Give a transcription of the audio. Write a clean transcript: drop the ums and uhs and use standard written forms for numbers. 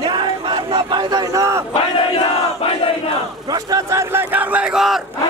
न्याय मार्न पाइँदैन, पाइँदैन, पाइँदैन। भ्रष्टाचारीलाई कारवाही गर।